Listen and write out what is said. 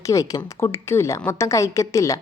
വയ്ക്കും, കുടിക്കൂല, മൊത്തം കഴിക്കത്തില്ല.